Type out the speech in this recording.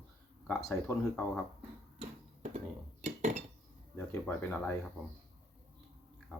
กะใส่ทนคือเก่าครับ นี่ เดี๋ยวเก็บไว้เป็นอะไรครับผม ครับ